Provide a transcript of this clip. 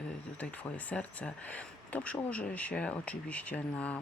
tutaj Twoje serce. To przełoży się oczywiście na